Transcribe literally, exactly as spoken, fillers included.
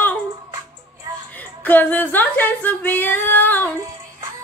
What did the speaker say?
'Cause there's no chance to be alone.